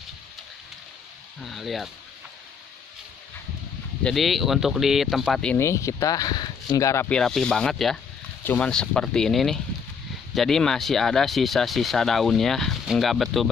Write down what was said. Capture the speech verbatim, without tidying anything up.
Nah, lihat. Jadi untuk di tempat ini kita nggak rapi-rapi banget ya, cuman seperti ini nih. Jadi masih ada sisa-sisa daunnya, nggak betul.